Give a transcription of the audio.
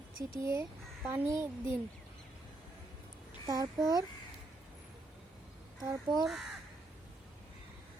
ছিটিয়ে পানি দিন। তারপর।